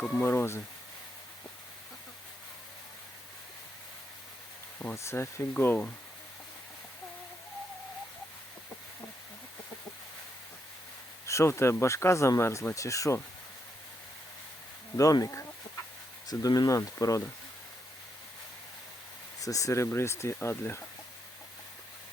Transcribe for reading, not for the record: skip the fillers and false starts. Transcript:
Обморозив. Оце фігово. Що в тебе, башка замерзла чи що? Домік. Це домінант порода. Це серебристий адлер.